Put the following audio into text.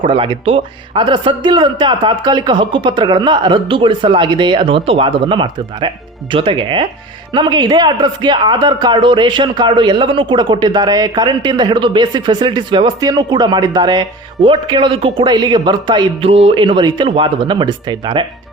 ಕೊಡಲಾಗಿತ್ತು. ಆದರೆ ಸದ್ದಿಲ್ಲದಂತೆ ಆ ತಾತ್ಕಾಲಿಕ ಹಕ್ಕುಪತ್ರಗಳನ್ನು ರದ್ದುಗೊಳಿಸಲಾಗಿದೆ ಅನ್ನುವಂಥ ವಾದವನ್ನು ಮಾಡ್ತಿದ್ದಾರೆ. ಜೊತೆಗೆ ನಮಗೆ ಇದೇ ಅಡ್ರೆಸ್ಗೆ ಆಧಾರ್ card, ration card ಎಲ್ಲವನ್ನೂ ಕೂಡ ಕೊಟ್ಟಿದ್ದಾರೆ. ಕರೆಂಟಿಂದ ಹಿಡಿದು ಬೇಸಿಕ್ ಫೆಸಿಲಿಟೀಸ್ ವ್ಯವಸ್ಥೆಯನ್ನು ಕೂಡ ಮಾಡಿದ್ದಾರೆ. ವೋಟ್ ಕೇಳೋದಕ್ಕೂ ಕೂಡ ಇಲ್ಲಿಗೆ ಬರ್ತಾ ಇದ್ರು ಎನ್ನುವ ರೀತಿಯಲ್ಲಿ ವಾದವನ್ನು ಮಂಡಿಸ್ತಾ ಇದ್ದಾರೆ.